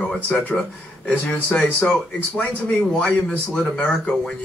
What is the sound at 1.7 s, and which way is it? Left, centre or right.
Speech, centre.